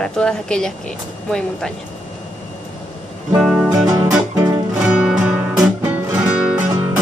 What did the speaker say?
Para todas aquellas que mueven montañas.